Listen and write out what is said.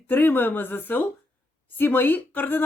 Підтримуємо ЗСУ. Всі мої координати.